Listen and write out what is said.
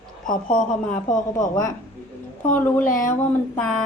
พอพ่อเข้ามาพ่อก็บอกว่า พ่อรู้แล้วว่ามันตา